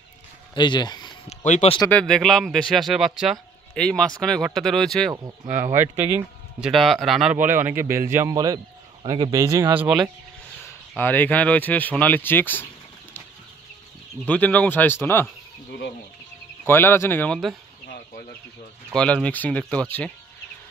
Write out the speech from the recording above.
এই যে ওই পাশটাতে দেখলাম দেশি হাঁসের বাচ্চা, এই মাঝখানের ঘরটাতে রয়েছে হোয়াইট পেকিং, যেটা রানার বলে, অনেকে বেলজিয়াম বলে, অনেকে বেইজিং হাঁস বলে। আর এইখানে রয়েছে সোনালি চিক্স, 2-3 রকম সাইজ তো না? কয়লার আছে নাকি এর মধ্যে? কয়লার মিক্সিং দেখতে পাচ্ছি।